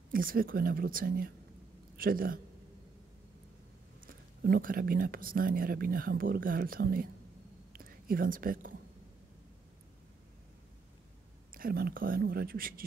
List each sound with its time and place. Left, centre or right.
0.1 s speech: right
4.1 s speech: right
7.7 s whispering: right
11.5 s speech: right